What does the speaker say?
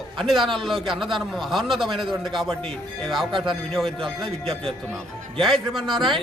అన్ని దానాలలోకి అన్నదానం మహోన్నతమైనటువంటి కాబట్టి ఈ అవకాశాన్ని వినియోగించాల్సిన విజ్ఞప్తి చేస్తున్నాం. జై శ్రీమన్నారాయణ.